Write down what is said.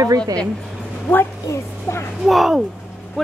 Everything. What is that? Whoa!